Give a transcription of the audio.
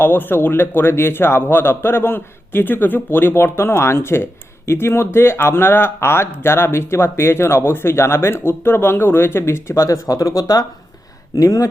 অবশ্য উল্লেখ করে দিয়েছে আবহাওয়া দপ্তর এবং কিছু কিছু পরিবর্তনও আনছে। ইতিমধ্যে আপনারা আজ যারা বৃষ্টিপাত পেয়েছেন অবশ্যই জানাবেন। উত্তরবঙ্গেও রয়েছে বৃষ্টিপাতের সতর্কতা। নিম্ন।